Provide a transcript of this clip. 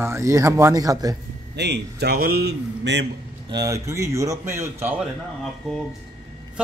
हाँ, ये हम वहाँ नहीं खाते। नहीं, चावल में क्योंकि यूरोप में जो चावल है ना, आपको।